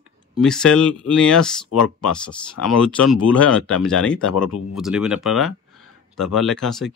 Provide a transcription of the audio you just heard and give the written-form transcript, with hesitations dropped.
Miscellaneous work passes. আমার উচ্চারণ ভুল হয় অনেকটা, আমি জানি, তারপর একটু বুঝে নেবেন আপনারা। তারপর লেখা আছে।